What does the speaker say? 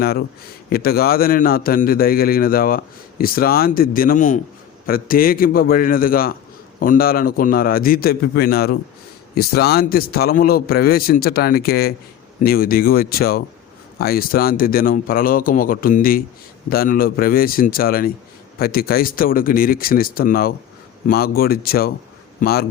ఇట్టగాదని నా తండ్రి దయగలిగిన దావా, విశ్రాంతి దినము ప్రత్యేకింపబడినదిగా ఉండాలనుకున్నారు, అది తప్పిపోయినారు. విశ్రాంతి స్థలములో ప్రవేశించటానికే నీవు దిగి వచ్చావు. ఆ విశ్రాంతి దినం పరలోకం ఒకటి ఉంది, దానిలో ప్రవేశించాలని ప్రతి క్రైస్తవుడికి నిరీక్షణిస్తున్నావు. మాకు కూడా ఇచ్చావు. మార్గ.